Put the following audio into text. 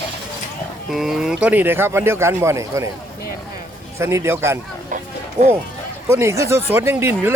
ตัวนี้เลยครับอันเดียวกันบ่นี่ตัวนี้ แม่นค่ะ ชนิดเดียวกัน โอ้ตัวนี้คือสดๆยังดิ้นอยู่เลย